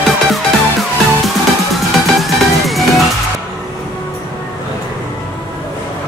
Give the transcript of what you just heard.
(no speech)